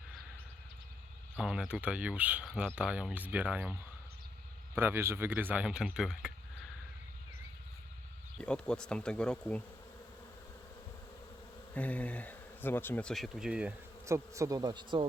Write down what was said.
A one tutaj już latają i zbierają. Prawie że wygryzają ten pyłek. I odkład z tamtego roku. Zobaczymy, co się tu dzieje. Co dodać, co